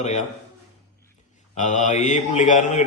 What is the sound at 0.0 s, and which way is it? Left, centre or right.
Speech, left.